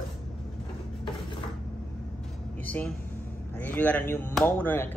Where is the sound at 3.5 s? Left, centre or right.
Centre.